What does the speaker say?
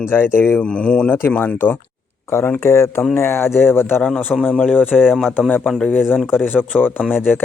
જાય તેવી હું નથી માનતો, કારણ કે તમને આજે વધારાનો સમય મળ્યો છે, એમાં તમે પણ રિવિઝન કરી શકશો. તમે જે.